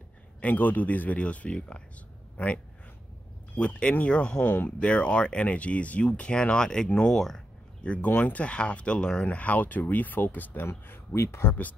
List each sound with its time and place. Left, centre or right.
0.4 s speech: left; by 7.4 s centre
8.0 s speech: left
10.7 s speech: left